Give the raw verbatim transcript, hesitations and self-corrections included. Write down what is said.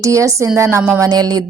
Years ಇಂದ ನಮ್ಮ ಮನೆಯಲ್ಲಿ.